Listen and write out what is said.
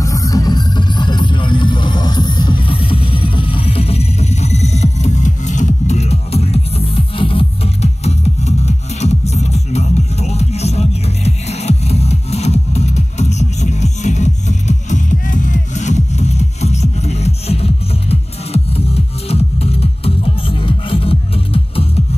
Specjalnie dla Was. Beatrix. Zaczynamy odliczanie. 10, 9, 8.